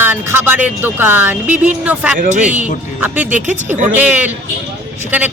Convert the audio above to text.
খাবারের দোকান, বিভিন্ন ফ্যাক্টরি, আপনি দেখেছি হোটেল, সেখানে।